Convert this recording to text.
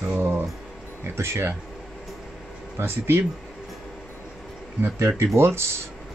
So, ito siya. Positive na 30 volts.